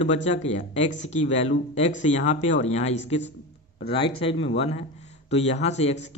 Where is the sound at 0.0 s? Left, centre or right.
Left.